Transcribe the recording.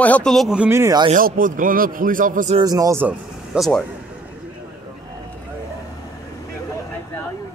I help the local community. I help with Glendale police officers and all stuff. That's why.